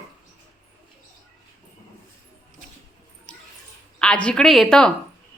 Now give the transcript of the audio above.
आजीकडे येतं.